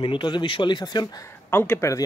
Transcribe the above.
Minutos de visualización, aunque perdía.